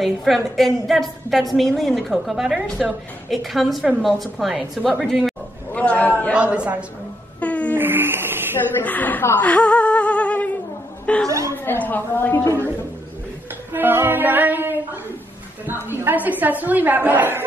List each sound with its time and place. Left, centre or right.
0.0 s a woman's voice: centre
5.7 s a man's voice: centre
6.3 s a woman's voice: centre
7.3 s a sound: centre
7.7 s speech: right
8.7 s a sound: left
11.2 s speech: right
11.5 s a woman's voice: left
13.7 s a woman's voice: right